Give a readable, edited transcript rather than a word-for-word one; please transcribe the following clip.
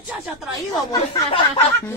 Muchacha traído vos.